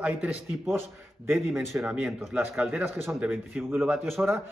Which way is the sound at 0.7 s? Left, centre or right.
Right.